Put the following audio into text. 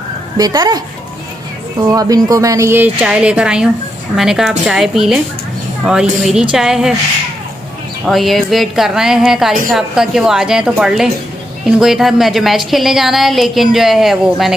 बेहतर है। तो अब इनको मैंने ये चाय लेकर आई हूँ, मैंने कहा आप चाय पी लें, और ये मेरी चाय है। और ये वेट कर रहे हैं कारी साहब का कि वो आ जाएं तो पढ़ लें। इनको ये था मुझे मैच खेलने जाना है, लेकिन जो है वो मैंने।